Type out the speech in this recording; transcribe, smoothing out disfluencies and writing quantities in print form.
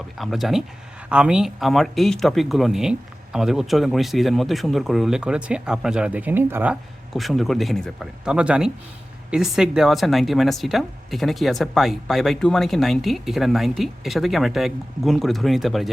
আমরা জানি, আমি আমার এই টপিকগুলো নিয়ে আমাদের উচ্চ গণিত সিরিজের মধ্যে সুন্দর করে উল্লেখ করেছি, আপনারা যারা দেখেনি তারা খুব সুন্দর করে দেখে নিতে পারেন। তো আমরা জানি এই যে সেক দেওয়া আছে 90 মাইনাস থিটা, এখানে কি আছে পাই, pi by two মানে কি 90, এখানে 90, এর সাথে কি আমরা একটা এক গুণ করে ধরে নিতে পারি।